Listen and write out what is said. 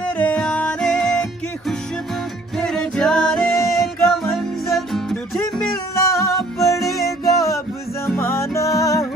तेरे आने की खुशबू, तेरे जाने का मंजर, तुझे मिलना पड़ेगा अब जमाना।